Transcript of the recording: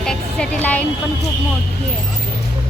टॅक्सीसाठी line पण खूप मोठी आहे.